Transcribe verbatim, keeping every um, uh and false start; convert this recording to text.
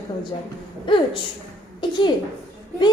Kalacak. üç, iki, bir.